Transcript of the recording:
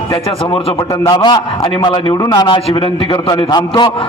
त्याच्या समोरचं बटन दाबा आणि मला निवडून आणा अशी विनंती करतो आणि थांबतो.